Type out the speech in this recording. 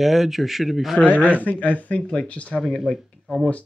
Edge, or should it be further in? I think like just having it like almost.